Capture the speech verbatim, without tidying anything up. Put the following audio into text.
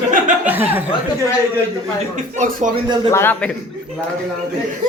ও soybean তেল লাগাতে। লাগাতে লাগাতে।